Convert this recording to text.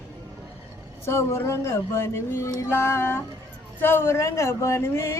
चौरंग बनविला, चौरंग बनवी.